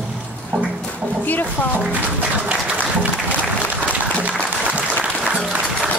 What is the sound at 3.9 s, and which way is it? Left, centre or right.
Applause, right.